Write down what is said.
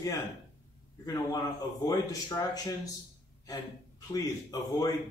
Again, you're going to want to avoid distractions and please avoid